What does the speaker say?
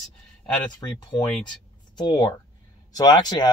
At a 3.4. So I actually